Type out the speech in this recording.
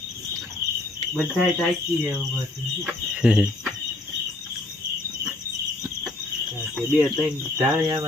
બધાય તાકી છે ઉભા. બે ત્રણ ઢાળિયામાં.